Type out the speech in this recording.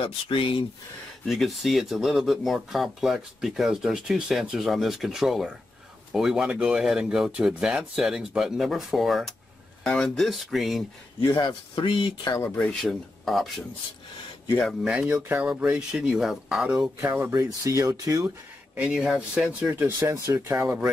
Up screen, you can see it's a little bit more complex because there's two sensors on this controller. But we want to go ahead and go to Advanced Settings, button number 4. Now in this screen, you have three calibration options. You have manual calibration, you have auto calibrate CO2, and you have sensor to sensor calibration.